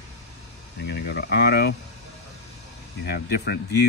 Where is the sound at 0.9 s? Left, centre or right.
Left.